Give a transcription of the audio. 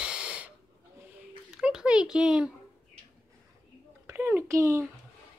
I play a game. Playing a game.